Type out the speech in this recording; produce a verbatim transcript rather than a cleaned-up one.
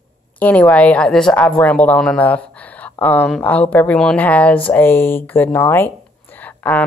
Anyway, I, this I've rambled on enough. Um, I hope everyone has a good night. I'm